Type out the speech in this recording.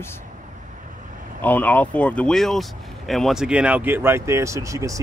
On all four of the wheels. And once again, I'll get right there so that you can see.